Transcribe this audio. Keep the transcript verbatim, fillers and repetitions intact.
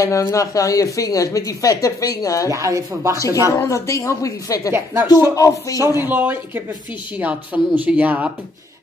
En dan nacht aan je vingers, met die vette vingers. Ja, even wachten. maar- Zit je rond dat ding ook met die vette... Ja, nou, so- Doe of sorry Loy, ik heb een visie gehad van onze Jaap.